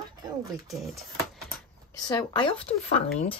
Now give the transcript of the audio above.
Oh, we did. So I often find